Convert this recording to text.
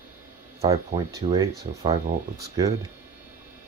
5.28, so 5 volt looks good.